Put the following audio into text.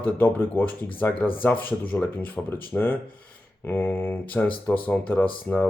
Dobry głośnik zagra zawsze dużo lepiej niż fabryczny. Często są teraz na